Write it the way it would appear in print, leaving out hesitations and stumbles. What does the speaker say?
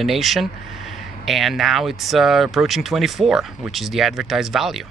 Nation, and now it's approaching 24, which is the advertised value.